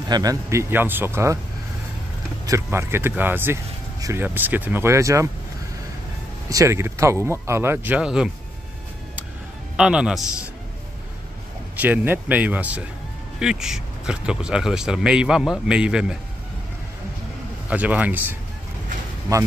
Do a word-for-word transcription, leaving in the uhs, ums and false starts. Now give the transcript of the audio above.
Hemen bir yan sokağı. Türk Marketi Gazi. Şuraya bisikletimi koyacağım. İçeri girip tavuğumu alacağım. Ananas. Cennet meyvesi. üç kırk dokuz arkadaşlar. Meyve mi meyve mi? Acaba hangisi?